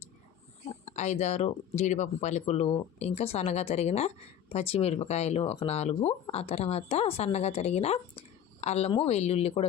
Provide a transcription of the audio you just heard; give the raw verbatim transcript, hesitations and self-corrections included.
ఐదారు జీడిపప్పు పలుకులు, ఇంకా సన్నగా తరిగిన పచ్చిమిరపకాయలు ఒక నాలుగు, ఆ తర్వాత సన్నగా తరిగిన అల్లము వెల్లుల్లి కూడా.